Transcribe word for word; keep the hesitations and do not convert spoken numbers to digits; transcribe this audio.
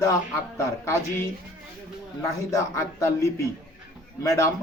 Akter, Kazi Nahida Akter Lipi madam.